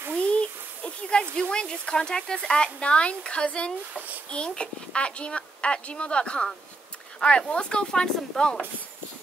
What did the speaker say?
If you guys do win, just contact us at 9cousininc@gmail.com. All right, well, let's go find some bones.